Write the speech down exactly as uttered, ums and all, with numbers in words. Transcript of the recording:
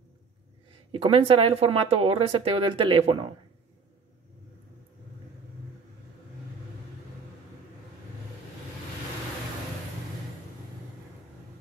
Y comenzará el formato o reseteo del teléfono.